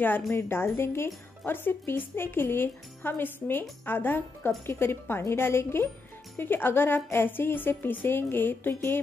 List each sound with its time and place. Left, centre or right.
0.4 s a woman's voice: left
1.4 s a woman's voice: left
6.3 s a woman's voice: left